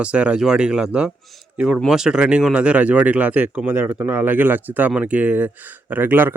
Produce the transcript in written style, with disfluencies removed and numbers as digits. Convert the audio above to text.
వస్తాయి రజవాడి క్లాత్లో. ఇప్పుడు మోస్ట్ ట్రెండింగ్ ఉన్నది రజవాడి క్లాత్, ఎక్కువ మంది అడుగుతున్నారు. అలాగే లక్షిత మనకి రెగ్యులర్.